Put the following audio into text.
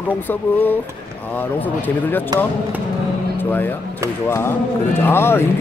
롱서브. 아, 롱서브 재미 들렸죠? 좋아요. 저기 좋아. 그렇죠. 아,